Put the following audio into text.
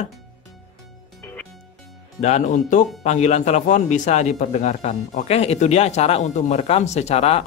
Dan untuk panggilan telepon bisa diperdengarkan. Oke, itu dia cara untuk merekam secara